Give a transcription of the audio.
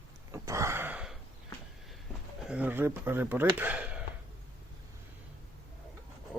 Опа. Рип, рип, рип.